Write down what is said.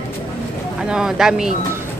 Ano, damage.